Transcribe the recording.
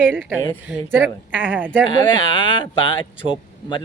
Tower. જરાક, હા, જરાક. હવે આ પાંચ છ.